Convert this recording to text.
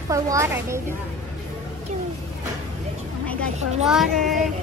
For water, baby. Oh my God, for water.